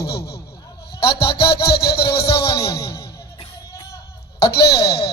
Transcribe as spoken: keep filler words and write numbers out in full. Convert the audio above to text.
આ તાકાત છે ચૈતર વસાવાની. એટલે.